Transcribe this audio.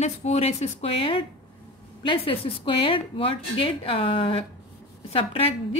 4s squared plus s squared, what get, subtract.